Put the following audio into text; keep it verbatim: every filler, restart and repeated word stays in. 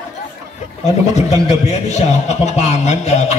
Ano magandang gabi? Ano siya? Kapampangan, gabi.